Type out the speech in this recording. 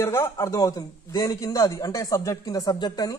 గా అర్థమవుతుంది. దేని కింద అది అంటే సబ్జెక్ట్ కింద సబ్జెక్ట్ అని.